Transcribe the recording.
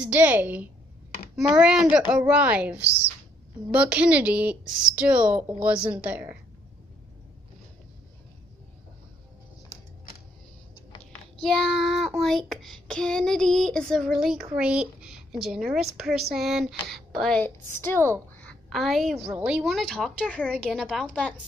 Day, Miranda arrives, but Kennadi still wasn't there. Yeah, like, Kennadi is a really great and generous person, but still, I really want to talk to her again about that.